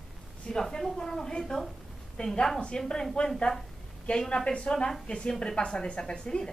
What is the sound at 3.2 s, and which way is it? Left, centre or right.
Speech, left.